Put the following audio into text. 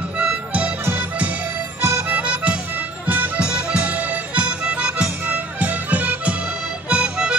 (no speech)